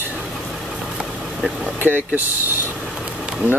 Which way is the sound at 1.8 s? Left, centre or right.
Right.